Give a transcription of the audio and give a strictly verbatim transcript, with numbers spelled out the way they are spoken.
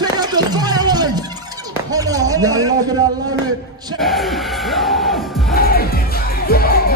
Check out the fireworks. Hold on, hold on. Yeah, I love it, I love it. Check.